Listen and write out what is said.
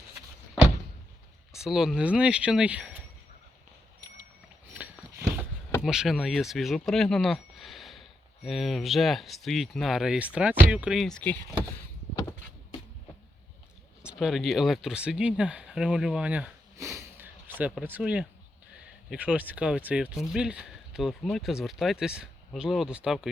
Салон не знищений. Машина є свіжопригнана. Вже стоїть на реєстрації українській. Спереді електросидіння, регулювання. Все працює. Якщо вас цікавить цей автомобіль, телефонуйте, звертайтесь, можливо, доставка.